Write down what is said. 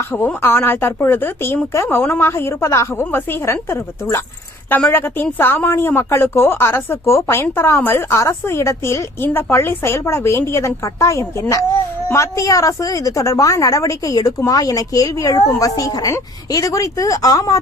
ஆனால் தற்பொழுது திமுக மௌனமாக இருப்பதாகவும் வசீகரன் தெரிவித்துள்ளார். தமிழகத்தின் சாமானிய மக்களுக்கோ அரசுக்கோ பயன் தராமல் அரசு இடத்தில் இந்த பள்ளி செயல்பட வேண்டியதன் கட்டாயம் என்ன? மத்திய அரசு இது தொடர்பான நடவடிக்கை எடுக்குமா என கேள்வி எழுப்பும் வசீகரன் இதுகுறித்து ஆம்.